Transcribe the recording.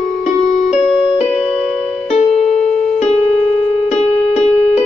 (no speech)